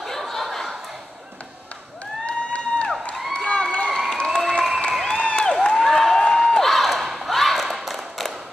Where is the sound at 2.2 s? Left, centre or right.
Left.